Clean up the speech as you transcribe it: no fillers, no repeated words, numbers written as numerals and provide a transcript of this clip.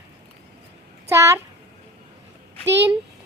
4, 3।